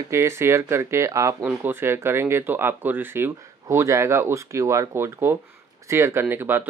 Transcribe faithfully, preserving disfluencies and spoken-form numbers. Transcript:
के शेयर करके आप उनको शेयर करेंगे तो आपको रिसीव हो जाएगा उस Q R code को शेयर करने के बाद।